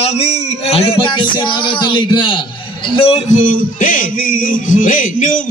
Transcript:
అటుపక్కెళ్తే రావే తల్లి, ఇటురా. నువ్వు. ఏయ్, ఏయ్. నువ్వు.